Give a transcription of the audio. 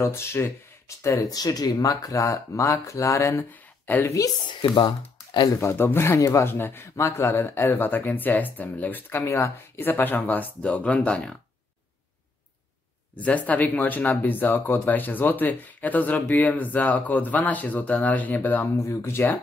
0343, czyli McLaren Elvis? Chyba Elva, dobra, nieważne. McLaren Elva, tak więc ja jestem Leusz Kamila i zapraszam Was do oglądania. Zestawik możecie nabyć za około 20 zł. Ja to zrobiłem za około 12 zł, a na razie nie będę wam mówił gdzie.